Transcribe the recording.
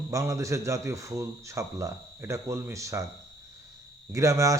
বাংলাদেশের জাতীয় ফুল শাপলা, এটা কলমির শাক। গ্রামে।